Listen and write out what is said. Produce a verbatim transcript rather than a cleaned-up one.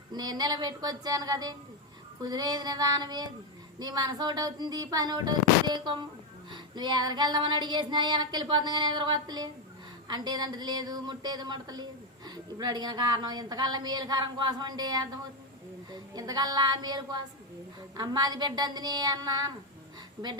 నేను నిలబెట్టుకొచ్చాను కదేంటి, కుదిరేది నిదానమేది, నీ మనసు ఒకటి అవుతుంది, పని ఒకటి అవుతుంది. కొమ్మ నువ్వు ఎదరికెళ్దామని అడిగేసినా వెనక్కి వెళ్ళిపోతుంది కానీ ఎదరకొత్తలేదు. అంటే ఏదంటే లేదు, ముట్టేది ముడతలేదు. ఇప్పుడు అడిగిన కారణం ఇంతకల్లా మేలుకారం కోసం అంటే అర్థమవుతుంది. ఇంతకల్లా మేలు కోసం అమ్మ అది బిడ్డ అందినే అన్నాను. బిడ్డ.